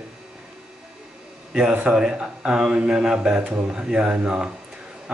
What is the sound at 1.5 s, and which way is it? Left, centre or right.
Speech, centre.